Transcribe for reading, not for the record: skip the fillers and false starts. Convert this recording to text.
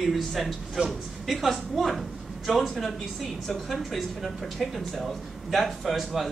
Resent drones because one, drones cannot be seen, so countries cannot protect themselves. That first.